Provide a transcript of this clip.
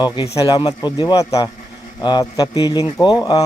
Okay, salamat po, Diwata. At kapiling ko ang